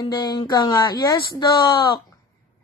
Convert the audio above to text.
And then ka nga, "Yes, doc."